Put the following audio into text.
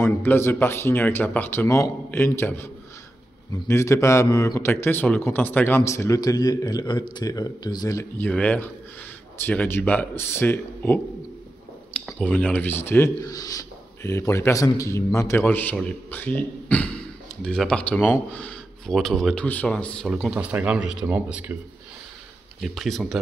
Une place de parking avec l'appartement et une cave. Donc n'hésitez pas à me contacter sur le compte Instagram, c'est Letellier, L-E-T-E-2-L-I-E-R, _CO, pour venir le visiter. Et pour les personnes qui m'interrogent sur les prix des appartements, vous retrouverez tout sur le compte Instagram justement, parce que les prix sont